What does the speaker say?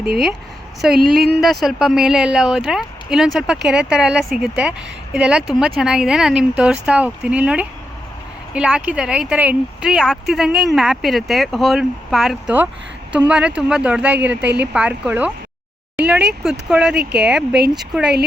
ಇದ್ದೀವಿ. ಸೊ ಇಲ್ಲಿಂದ ಸ್ವಲ್ಪ ಮೇಲೆ ಎಲ್ಲ ಹೋದರೆ ಇಲ್ಲೊಂದು ಸ್ವಲ್ಪ ಕೆರೆ ಥರ ಎಲ್ಲ ಸಿಗುತ್ತೆ. ಇದೆಲ್ಲ ತುಂಬ ಚೆನ್ನಾಗಿದೆ. ನಾನು ನಿಮ್ಗೆ ತೋರಿಸ್ತಾ ಹೋಗ್ತೀನಿ. ಇಲ್ಲಿ ನೋಡಿ, ಇಲ್ಲಿ ಹಾಕಿದ್ದಾರೆ. ಈ ಥರ ಎಂಟ್ರಿ ಆಗ್ತಿದ್ದಂಗೆ ಹಿಂಗೆ ಮ್ಯಾಪ್ ಇರುತ್ತೆ ಹೋಲ್ ಪಾರ್ಕ್ದು. ತುಂಬಾ ತುಂಬ ದೊಡ್ಡದಾಗಿರುತ್ತೆ ಇಲ್ಲಿ ಪಾರ್ಕ್ಗಳು. ಇಲ್ಲಿ ನೋಡಿ, ಕುತ್ಕೊಳ್ಳೋದಕ್ಕೆ ಬೆಂಚ್ ಕೂಡ ಇಲ್ಲಿ.